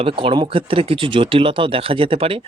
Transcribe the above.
তবে কর্মক্ষেত্রে কিছু জটিলতাও দেখা যেতে পারে।